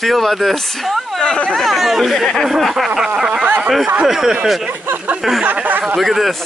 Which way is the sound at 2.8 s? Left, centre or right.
Centre.